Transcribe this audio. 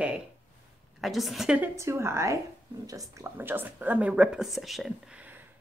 Okay, I just did it too high. Let me reposition.